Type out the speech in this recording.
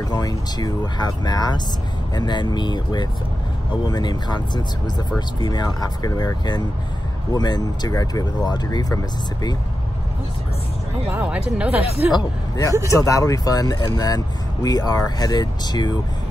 We're going to have mass and then meet with a woman named Constance, who was the first female African-American woman to graduate with a law degree from Mississippi. Oh wow, I didn't know that. Oh, yeah. So that'll be fun. And then we are headed to